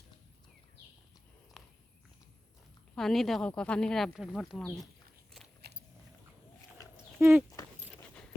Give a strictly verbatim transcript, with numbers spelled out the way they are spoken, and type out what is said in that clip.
পানি দেখো, পানির আপডেট বর্তমানে।